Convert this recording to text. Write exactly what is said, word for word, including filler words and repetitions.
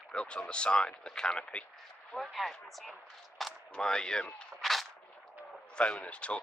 Built on the side of the canopy. Workout resumed. My um, phone is talking.